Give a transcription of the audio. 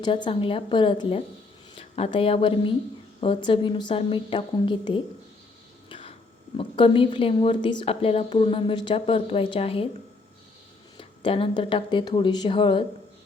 मिरच्या चांगल्या परतल्यात. आता यावर मी चवीनुसार मीठ टाकून घेते. मग कमी फ्लेमवरतीच आपल्याला पूर्ण मिरच्या परतवायच्या आहेत. त्यानंतर टाकते थोडीशी हळद.